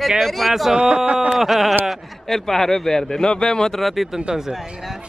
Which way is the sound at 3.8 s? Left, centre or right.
Centre.